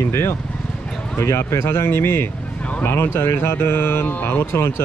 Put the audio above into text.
인데요. 여기 앞에 사장님이 10,000원짜리를 사든 15,000원짜리.